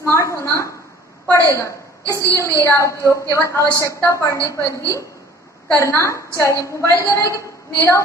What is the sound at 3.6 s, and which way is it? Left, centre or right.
Speech, right.